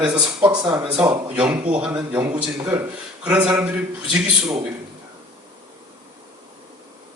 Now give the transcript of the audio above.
석박사하면서 연구하는 연구진들, 그런 사람들이 부지기수로 오게 됩니다.